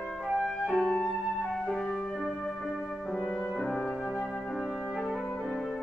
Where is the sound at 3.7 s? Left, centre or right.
Centre.